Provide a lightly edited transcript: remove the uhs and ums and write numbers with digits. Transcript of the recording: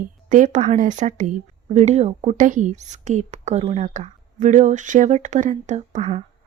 ते पाहण्यासाठी व्हिडिओ कुठेही स्किप करू नका. व्हिडिओ शेवटपर्यंत पहा.